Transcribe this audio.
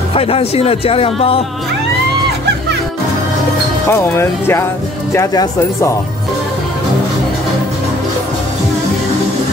太贪心了，夹两包。换我们夹夹伸手。